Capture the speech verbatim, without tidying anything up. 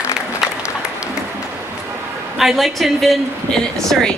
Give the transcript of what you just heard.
I'd like to invent, uh, sorry,